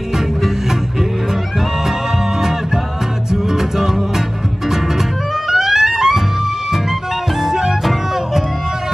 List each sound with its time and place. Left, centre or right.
3.3 s music: centre
5.5 s music: centre
7.4 s music: centre